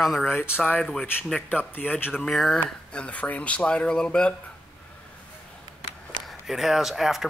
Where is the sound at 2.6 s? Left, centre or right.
Left.